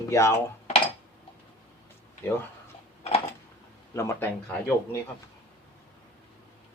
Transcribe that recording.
ยาว เดี๋ยว เรามาแต่งขาโยกนี่ครับ